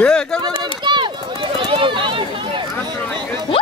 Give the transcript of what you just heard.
Yeah, go, go, go.